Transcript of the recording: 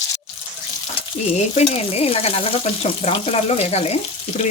ఈ వేగిపోయినాయండి. ఇలాగ నల్లగా కొంచెం బ్రౌన్ కలర్లో వేగాలి. ఇప్పుడు.